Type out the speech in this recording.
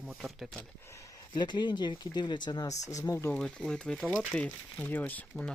Мотор Деталь. Для клієнтів, які дивляться нас з Молдови, Литви та Латвії, є ось у нас.